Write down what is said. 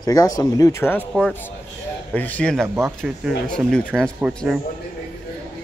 They got some new transports. As you see in that box right there, there's some new transports there.